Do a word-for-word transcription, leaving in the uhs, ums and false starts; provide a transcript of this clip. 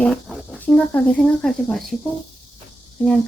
심각하게 생각하지 마시고 그냥.